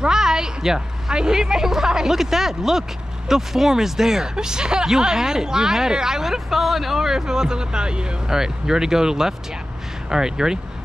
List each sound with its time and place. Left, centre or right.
0.0 s speech: centre